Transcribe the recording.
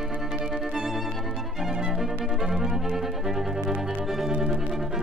(no speech)